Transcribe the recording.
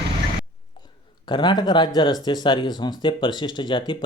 ಕರ್ನಾಟಕ ರಾಜ್ಯ ರಸ್ತೆ ಸಾರಿಗೆ ಸಂಸ್ಥೆ ಪರಿಶಿಷ್ಟ ಜಾತಿ.